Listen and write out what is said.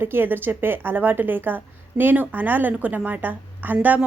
ఎదురు చెప్పే అలవాటు లేక నేను అనాలనుకున్న మాట అందామా.